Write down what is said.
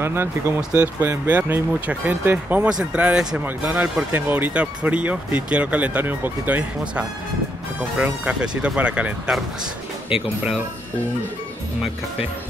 McDonald's y como ustedes pueden ver, no hay mucha gente. Vamos a entrar a ese McDonald's porque tengo ahorita frío y quiero calentarme un poquito ahí. Vamos a comprar un cafecito para calentarnos. He comprado un McCafé.